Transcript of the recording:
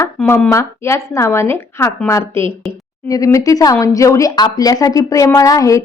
Mamma याच नावाने हाक मारते. निर्मिती सावंत जेवढी आपल्यासाठी प्रेमळ आहे.